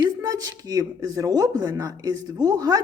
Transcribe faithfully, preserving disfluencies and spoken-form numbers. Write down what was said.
Значків, зроблена із двох.